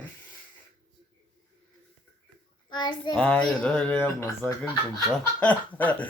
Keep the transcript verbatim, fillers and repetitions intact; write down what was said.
Maalesef değil. Hayır, öyle yapma sakın kumsal.